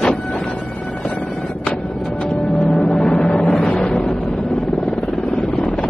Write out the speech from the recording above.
(no speech)